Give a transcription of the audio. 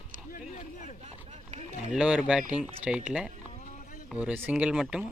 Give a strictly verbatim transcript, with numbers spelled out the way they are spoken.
நல்ல ஒரு பேட்டிங் ஸ்ட்ரைட்டில் ஒரு சிங்கிள் மட்டும்.